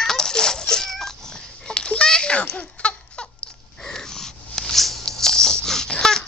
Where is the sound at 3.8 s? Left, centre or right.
Centre.